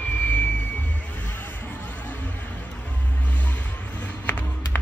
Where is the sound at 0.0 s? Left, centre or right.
Left.